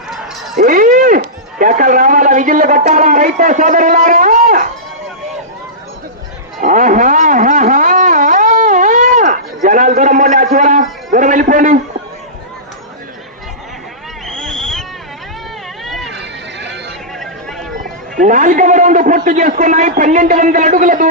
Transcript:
కేకలు రావాలా, విజిల్లు కట్టాలా రైతు సోదరులారా? ఆహా, జనాలు దూరం పోండి, ఆ చివర దూరం వెళ్ళిపోండి. నాలుగవ రౌండ్ పూర్తి చేసుకున్నాయి. 1200 అడుగుల దూరం.